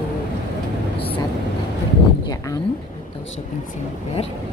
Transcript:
Pusat perbelanjaan atau shopping center.